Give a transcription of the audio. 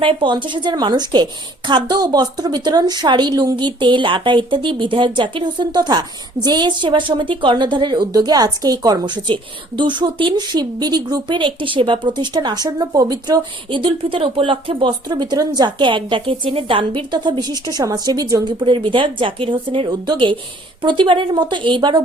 প্রায় 50,000 মানুষকে খাদ্য ও বস্ত্র বিতরণ, শাড়ি, লুঙ্গি, তেল, আটা ইত্যাদি বিধায়ক জাকির হোসেন তথা জেএস সেবা সমিতি কর্ণধারের উদ্যোগে আজকে এই কর্মসূচি। 203 শিববিড়ি গ্রুপের একটি সেবা প্রতিষ্ঠান আসন্ন পবিত্র ঈদুল ফিতর উপলক্ষে বস্ত্র বিতরণ, যাকে এক ডাকে চেনে দানবীর তথা বিশিষ্ট সমাজসেবী জঙ্গিপুরের বিধায়ক জাকির হোসেনের উদ্যোগে প্রতিবারের মতো এইবারও।